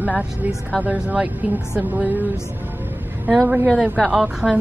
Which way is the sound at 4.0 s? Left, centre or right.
Centre.